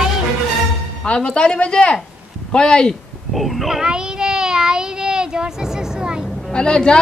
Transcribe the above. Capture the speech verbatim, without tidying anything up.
आज बता नहीं बजे कोई आई। आई रे आई रे, जोर से सुसु आई। अरे जा।